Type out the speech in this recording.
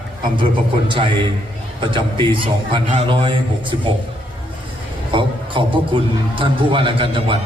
อำเภอประโคนชัยประจำปี 2566 ขอขอบพระคุณท่านผู้ว่าราชการจังหวัด